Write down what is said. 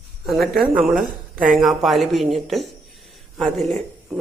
എന്നിട്ട് നമ്മൾ തേങ്ങാപ്പാൽ പിഴിഞ്ഞിട്ട് അതിൽ.